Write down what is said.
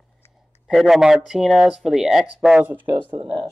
Pedro Martinez for the Expos, which goes to the Nationals.